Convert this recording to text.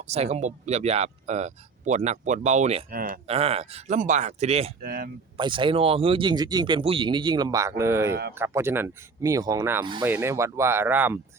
ใช้คำหยาบๆ ปวดหนักปวดเบาเนี่ย ลำบากทีเดียว แม่น ไปไสนอ เฮ้ย ยิ่งเป็นผู้หญิงนี่ยิ่งลำบากเลย ครับ ครับ เพราะฉะนั้นมีห้องน้ำไว้ในวัดวาอาราม